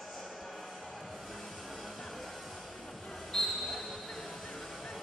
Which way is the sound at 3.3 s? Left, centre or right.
Centre.